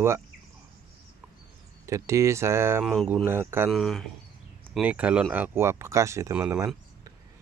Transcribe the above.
Jadi saya menggunakan ini galon aqua bekas ya teman-teman.